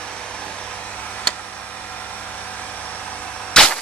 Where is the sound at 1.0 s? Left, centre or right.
Left.